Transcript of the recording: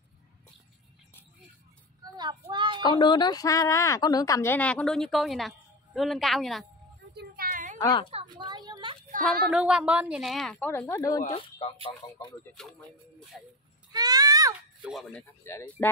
Con ngọc qua. Con đưa nó xa ra, con đừng cầm vậy nè, con đưa như cô vậy nè, đưa lên cao vậy nè. Ờ. Không, con đưa qua bên vậy nè, con đừng có đưa trước. Con đưa cho chú mấy cây. Không. Chú qua bên đây thắt để đi.